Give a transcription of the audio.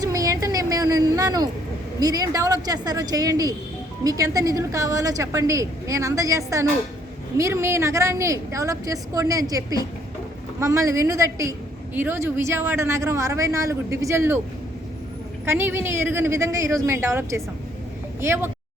మీ వెంట మేము ఉన్నాను, మీరేం డెవలప్ చేస్తారో చేయండి, మీకు ఎంత నిధులు కావాలో చెప్పండి, నేను అందజేస్తాను, మీరు మీ నగరాన్ని డెవలప్ చేసుకోండి అని చెప్పి మమ్మల్ని వెన్నుదట్టి ఈరోజు విజయవాడ నగరం 64 డివిజన్లు కనీ విని ఎరుగని విధంగా ఈరోజు మేము డెవలప్ చేసాం. ఏ ఒక్క